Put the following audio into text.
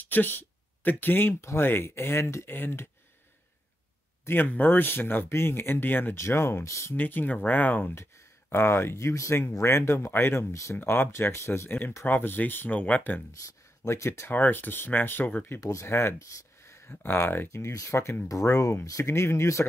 Just the gameplay and the immersion of being Indiana Jones, sneaking around, using random items and objects as improvisational weapons, like guitars to smash over people's heads. You can use fucking brooms. You can even use like